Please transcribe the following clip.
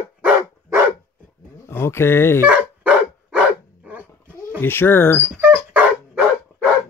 Okay. You sure?